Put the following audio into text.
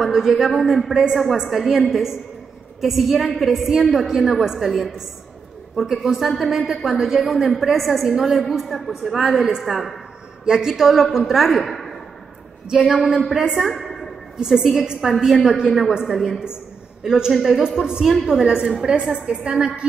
Cuando llegaba una empresa a Aguascalientes, que siguieran creciendo aquí en Aguascalientes, porque constantemente cuando llega una empresa, si no le gusta, pues se va del estado. Y aquí todo lo contrario, llega una empresa y se sigue expandiendo aquí en Aguascalientes. El 82% de las empresas que están aquí